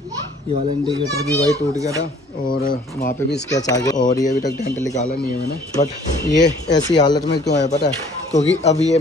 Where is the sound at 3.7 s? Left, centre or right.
Centre.